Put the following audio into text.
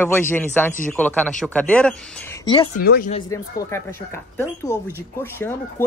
Eu vou higienizar antes de colocar na chocadeira. E assim, hoje nós iremos colocar para chocar tanto ovo de cochamo